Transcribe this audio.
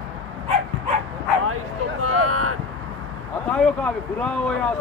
Hata yok abi. Bravo ya.